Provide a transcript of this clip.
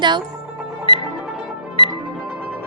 দাও।